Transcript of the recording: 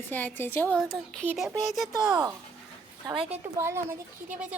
আছে তো খিদে পেয়েছে তো, সবাইকে একটু বলো আমাদের খিদে পেয়েছে।